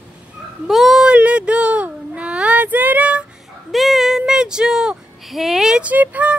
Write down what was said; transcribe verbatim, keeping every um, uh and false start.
बोल दो ना जरा दिल में जो है छिपा.